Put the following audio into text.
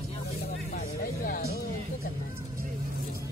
Pandai juaro itu kan.